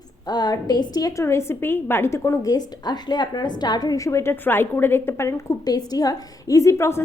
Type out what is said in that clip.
Tasty একটা recipe. বাড়িতে কোনো গেস্ট আসলে আপনারা স্টার্টার হিসেবে এটা ট্রাই করে দেখতে পারেন, খুব টেস্টি হয়, ইজি প্রসেস।